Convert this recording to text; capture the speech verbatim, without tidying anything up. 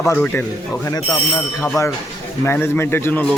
খাবার হোটেল, ওখানে তো আপনার খাবার ম্যানেজমেন্টের জন্য লোক।